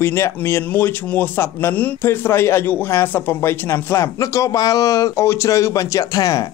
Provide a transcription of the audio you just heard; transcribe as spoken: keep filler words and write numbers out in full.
ពីរនាក់ មានមួយឈ្មោះសត្វនិន ភេទស្រី អាយុហាសិបប្រាំបីឆ្នាំស្លាប់។ នគរបាលអូជ្រៅបញ្ជាក់ថា